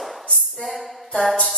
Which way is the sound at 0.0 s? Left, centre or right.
Centre.